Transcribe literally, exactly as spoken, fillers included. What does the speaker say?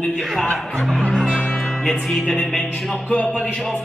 Geparkt. Jetzt geht er den Menschen auch körperlich auf.